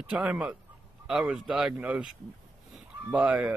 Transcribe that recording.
The time I was diagnosed by